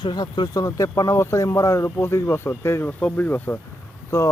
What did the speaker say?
1947 53 বছর, এমবার হলো 25 বছর, 23 বছর, 24 বছর। তো।